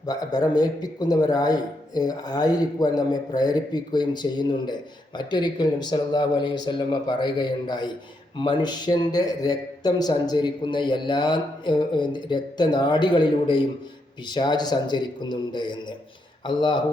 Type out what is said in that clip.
ഭരമേൽപ്പിക്കുന്നവരായി ആയിരിക്കുവാൻ നമ്മെ പ്രേരിപ്പിക്കുകയും ചെയ്യുന്നുണ്ട്. മറ്റൊരിക്കൽ നബി സല്ലല്ലാഹു അലൈഹി വസല്ലമ പറയുകയുണ്ടായി, മനുഷ്യന്റെ രക്തം സഞ്ചരിക്കുന്ന എല്ലാ രക്തനാഡികളിലൂടെയും പിശാച് സഞ്ചരിക്കുന്നുണ്ട് എന്ന്. അള്ളാഹു.